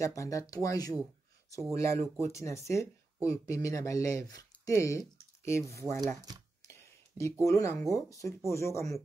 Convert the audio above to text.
Pendant 3 jours, soki olala, okoti na se oyo pembe na balèvre te. Et voilà, likolo nango, soki mpo ozoyoka.